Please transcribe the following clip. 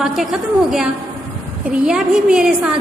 वाक्य खत्म हो गया। रिया भी मेरे साथ।